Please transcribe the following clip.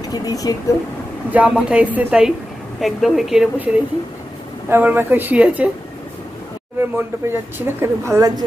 দিয়েছি একদম, যা মাথায় এসছে তাই একদম এঁকে বসে রয়েছি। আমার মা এখন শুয়ে আছে। মণ্ডপে যাচ্ছি না কেন, ভালো লাগছে।